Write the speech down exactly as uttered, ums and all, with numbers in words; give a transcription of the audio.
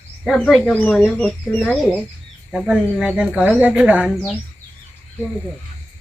તો ભાઈ, તો મને હોતું નહીં ને. તો પણ મેં તને કહ્યું કે લહન પર. ના.